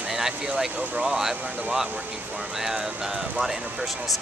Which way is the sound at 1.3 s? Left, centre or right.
Right.